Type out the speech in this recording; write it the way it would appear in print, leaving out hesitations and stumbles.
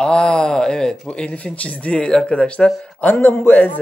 Aa evet, bu Elif'in çizdiği arkadaşlar. Anna mı bu, Elsa?